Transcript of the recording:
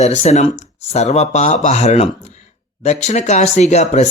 దర్శనం సర్వపాపహరణం. దక్షిణ కాశీగా.